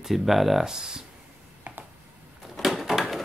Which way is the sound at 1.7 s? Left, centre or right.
Right.